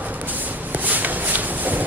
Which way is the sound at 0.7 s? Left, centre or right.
Right.